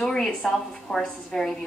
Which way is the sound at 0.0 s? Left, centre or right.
Centre.